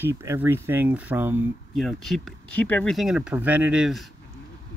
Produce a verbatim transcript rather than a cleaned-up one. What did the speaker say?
Keep everything from, you know, keep, keep everything in a preventative.